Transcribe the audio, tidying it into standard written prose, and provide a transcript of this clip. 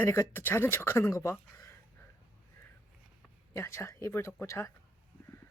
자니까 또 자는 척하는 거 봐. 야, 자, 이불 덮고 자.